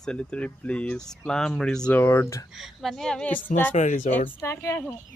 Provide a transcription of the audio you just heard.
Solitary Bliss, Plum Resort. মানে আমি কৃষ্ণচূড়া ৰিজৰ্ট। এক্সট্ৰাকে আহোঁ।